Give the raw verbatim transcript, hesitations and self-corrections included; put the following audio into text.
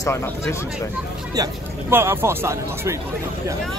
Starting that position today. Yeah. Well, I thought I started it last week, but no, yeah.